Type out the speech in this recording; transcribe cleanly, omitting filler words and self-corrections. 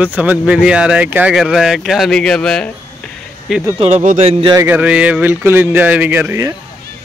कुछ समझ में नहीं आ रहा है क्या कर रहा है क्या नहीं कर रहा है। ये तो थोड़ा बहुत एंजॉय कर रही है, बिल्कुल एंजॉय नहीं कर रही है।